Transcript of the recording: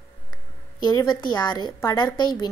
76. படர்க்கை.